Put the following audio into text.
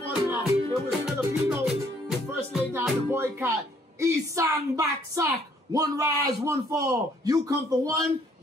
It was Filipinos who first laid down the boycott. Isang bagsak, one rise, one fall. You come for one,